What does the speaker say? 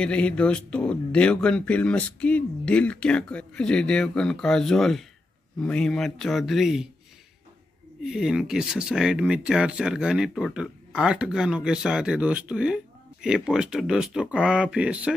रही दोस्तों देवगन फिल्म्स की दिल क्या करे, अजय देवगन, काजोल, महिमा चौधरी, इनकी साइड में 4-4 गाने, टोटल 8 गानों के साथ है दोस्तों। ये पोस्टर दोस्तों काफी अच्छा।